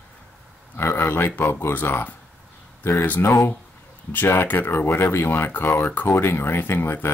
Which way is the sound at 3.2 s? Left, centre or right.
Left.